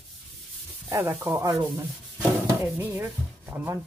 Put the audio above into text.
Edhe ka aromën e mirë, tamam.